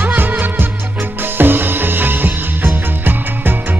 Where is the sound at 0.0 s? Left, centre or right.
Right.